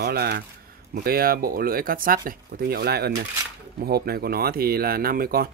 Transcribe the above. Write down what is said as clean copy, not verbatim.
Đó là một cái bộ lưỡi cắt sắt này của thương hiệu Lion này. Một hộp này của nó thì là 50 con.